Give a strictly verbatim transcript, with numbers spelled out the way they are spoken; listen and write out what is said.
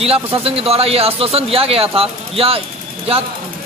जिला प्रशासन के द्वारा ये आश्वासन दिया गया था या या।